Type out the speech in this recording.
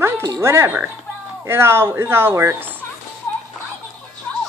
Monkey, whatever. It all works.